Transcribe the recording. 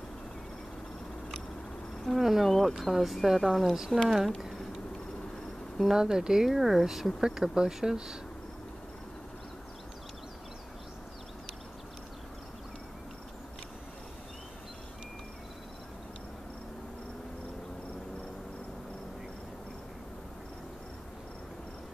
I don't know what caused that on his neck. Another deer or some pricker bushes.